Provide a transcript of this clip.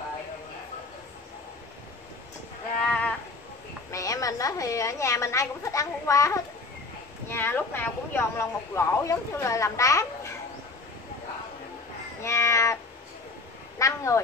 Và mẹ mình đó thì ở nhà mình ai cũng thích ăn khổ qua hết. Nhà lúc nào cũng dồn lòng một gỗ giống như là làm đám. Nhà 5 người.